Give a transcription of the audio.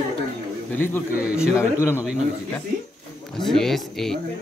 Feliz porque Xelaventura nos vino a visitar. Así es.